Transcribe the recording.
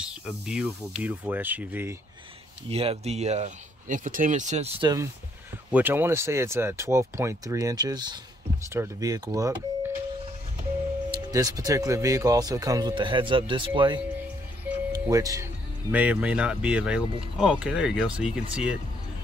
A beautiful, beautiful SUV. You have the infotainment system, which I want to say it's at 12.3 inches. Start the vehicle up. This particular vehicle also comes with the heads-up display, which may or may not be available. Oh, okay, there you go. So you can see it.